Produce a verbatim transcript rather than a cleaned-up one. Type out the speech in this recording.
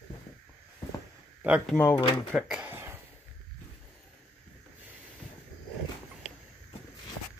Back to my O-ring pick.